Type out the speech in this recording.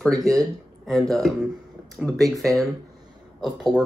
Pretty good, and I'm a big fan of Polar.